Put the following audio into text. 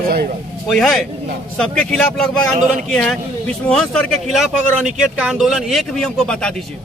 कोई है? सबके खिलाफ लगभग आंदोलन किए हैं। विश्वमोहन सर के खिलाफ अगर अनिकेत का आंदोलन एक भी हमको बता दीजिए।